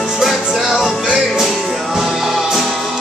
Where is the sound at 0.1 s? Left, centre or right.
Centre.